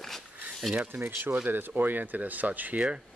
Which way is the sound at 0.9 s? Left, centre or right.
Right.